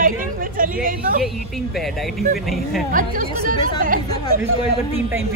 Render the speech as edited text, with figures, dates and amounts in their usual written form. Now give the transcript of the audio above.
Dieting पे चली गई तो। ये ईटिंग पे है, डाइटिंग पे नहीं है। अच्छा, उसको सुबह शाम पिज्जा खाती है। इसको 3 टाइम।